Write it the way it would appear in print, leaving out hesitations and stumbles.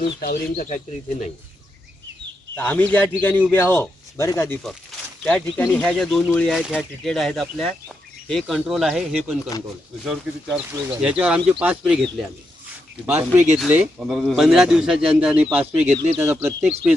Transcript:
फ्लावरिंगचा factor इथे नाही. तर आम्ही ज्या ठिकाणी उभे आहो बरं का दीपक, त्या ठिकाणी ह्या ज्या दोन ओळी आहेत ह्या ट्रीटेड आहेत आपल्या. हे कंट्रोल आहे, हे पण कंट्रोल आहे. त्याच्यावर किती, चार स्प्रे झाले? याच्यावर आमचे 5 स्प्रे घेतले आम्ही. 5 स्प्रे घेतले. 15 दिवसाच्या. 15 दिवसाच्या अंतराने 5 स्प्रे घेतले. त्याचा प्रत्येक स्प्रे.